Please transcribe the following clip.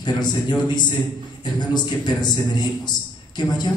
Pero el Señor dice, hermanos, que perseveremos, que vayamos.